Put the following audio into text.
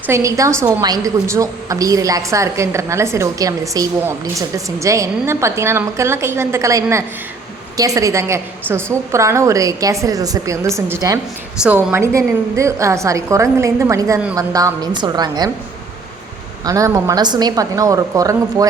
So இன்றைக்கி தான் so mind கொஞ்சம் அப்படியே ரிலாக்ஸாக இருக்குன்றதுனால சரி ஓகே நம்ம இதை செய்வோம் அப்படின்னு சொல்லிட்டு செஞ்சேன். என்ன பார்த்தீங்கன்னா நமக்கெல்லாம் கை வந்த கலை என்ன, கேசரி தாங்க. ஸோ சூப்பரான ஒரு கேசரி ரெசிபி வந்து செஞ்சுட்டேன். ஸோ மனிதனிருந்து குரங்குலேருந்து மனிதன் வந்தான் அப்படின்னு சொல்கிறாங்க. ஆனால் நம்ம மனசுமே பார்த்திங்கன்னா ஒரு குரங்கு போல்.